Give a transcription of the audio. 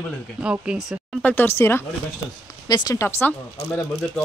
ஓகேங்க sir. Sample ತೋರಿಸ್ತೀರಾ? ನೋಡಿ, westerns. Western ಟಾಪ್ಸಾ? ಆಮೇಲೆ ಮಧ್ಯ.